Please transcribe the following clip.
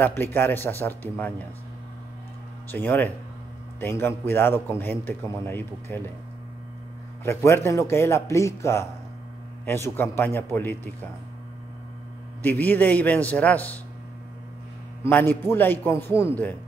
Aplicar esas artimañas. Señores, tengan cuidado con gente como Nayib Bukele. Recuerden lo que él aplica en su campaña política. Divide y vencerás. Manipula y confunde.